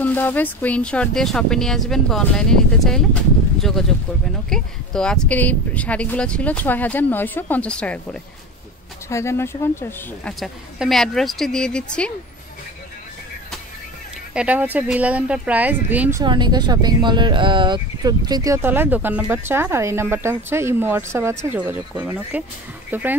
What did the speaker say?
পছন্দ হবে স্ক্রিনশট দিয়ে শপে নিয়ে আসবেন বা অনলাইনে নিতে চাইলে যোগাযোগ করবেন। ওকে, তো আজকের এই শাড়িগুলো ছিল 6950 টাকা করে। 6950। আচ্ছা, তো আমি অ্যাড্রেসটি দিয়ে দিচ্ছি। এটা হচ্ছে Bilal enterprise, green Swarnika shopping মলের তৃতীয় তলায়, দোকান নাম্বার 4। আর এই নাম্বারটা হচ্ছে ইমো হোয়াটসঅ্যাপ আছে, যোগাযোগ করবেন। ওকে, তো ফ্রেন্ডস।